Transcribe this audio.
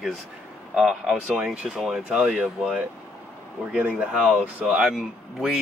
Because I was so anxious I want to tell you, but we're getting the house, so I'm way